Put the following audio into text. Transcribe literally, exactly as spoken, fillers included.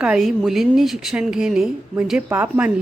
काळी मुलींनी शिक्षण घेणे म्हणजे पाप मानले.